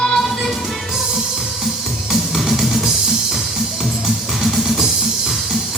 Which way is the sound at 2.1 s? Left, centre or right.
Centre.